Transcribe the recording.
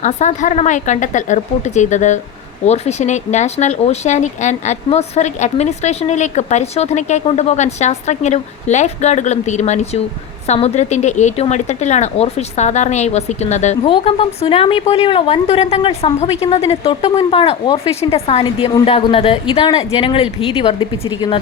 അസാധാരണമായ കണ്ടെത്തൽ റിപ്പോർട്ട് ചെയ്തത്. ഓർഫിഷിനെ national oceanic and atmospheric അഡ്മിനിസ്ട്രേഷനിലേക്ക് പരിശോധനയ്ക്കായി കൊണ്ടുപോകാൻ ശാസ്ത്രജ്ഞരും ലൈഫ് ഗാർഡുകളും തീരുമാനിച്ചു. സമുദ്രത്തിന്റെ ഏറ്റവും അടിത്തട്ടിലാണ് ഓർഫിഷ് സാധാരണയായി വസിക്കുന്നത്. ഭൂകമ്പം, സുനാമി പോലെയുള്ള വൻ ദുരന്തങ്ങൾ സംഭവിക്കുന്നതിന് തൊട്ടു മുൻപാണ് ഓർഫിഷിന്റെ സാന്നിധ്യം ഉണ്ടാകുന്നത്. ഇതാണ് ജനങ്ങളിൽ ഭീതി വർദ്ധിപ്പിച്ചിരിക്കുന്നത്.